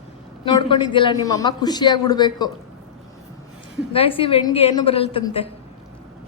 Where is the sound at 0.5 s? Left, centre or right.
Centre.